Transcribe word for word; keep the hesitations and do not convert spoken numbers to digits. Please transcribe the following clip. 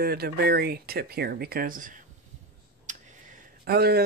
the very tip here because other than